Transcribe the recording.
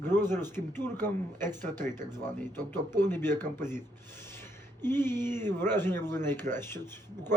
Грозеровським турком Екстра 3 так званий, тобто повний біокомпозит. І враження були найкращі. Буквально.